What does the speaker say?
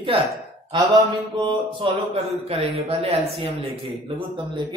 ठीक है, अब हम इनको सॉल्व करेंगे, पहले एलसीएम लेके, लघुत्तम लेके।